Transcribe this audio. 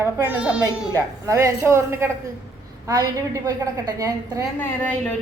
അപ്പൊ പെണ്ണ് സമ്മതിക്കൂല. എന്നാ വേഗം ചോറിന് കിടക്ക്. ആവിന്റെ വീട്ടിൽ പോയി കിടക്കട്ടെ. ഞാൻ ഇത്രയും നേരമായില്ല.